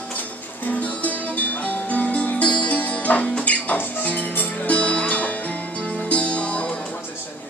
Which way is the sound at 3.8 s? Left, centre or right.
Left.